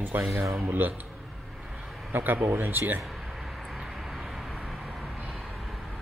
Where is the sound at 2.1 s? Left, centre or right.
Right.